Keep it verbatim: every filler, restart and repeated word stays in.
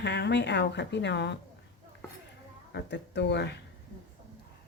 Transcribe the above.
หางไม่เอาค่ะพี่น้อง เอาแต่ตัว